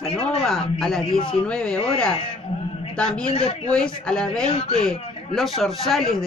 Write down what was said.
Nova a las 19 horas. También después a las 20 Los Zorzales de